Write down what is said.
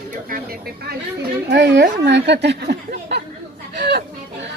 Oh yes, my KTP.